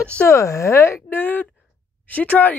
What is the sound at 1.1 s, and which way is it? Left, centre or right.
Speech, left.